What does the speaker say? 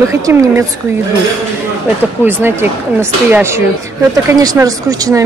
Мы хотим немецкую еду. Такую, знаете, настоящую. Но это, конечно, раскрученное.